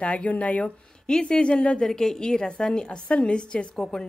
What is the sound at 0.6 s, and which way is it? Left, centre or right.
Speech, centre.